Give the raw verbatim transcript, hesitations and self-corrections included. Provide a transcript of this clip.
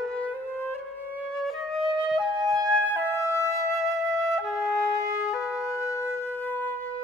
(no speech)